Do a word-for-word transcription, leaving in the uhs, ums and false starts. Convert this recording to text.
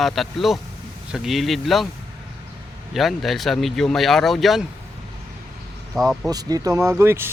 Tatlo sa gilid lang. Yan, dahil sa medyo may araw dyan. Tapos dito mga gawiks.